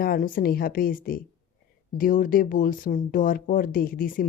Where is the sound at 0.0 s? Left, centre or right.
Left.